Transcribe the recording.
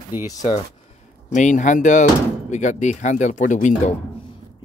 This main handle, we got the handle for the window.